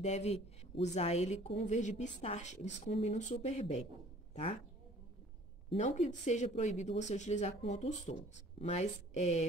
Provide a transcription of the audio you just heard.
Deve usar ele com o verde pistache, eles combinam super bem, tá? Não que seja proibido você utilizar com outros tons, mas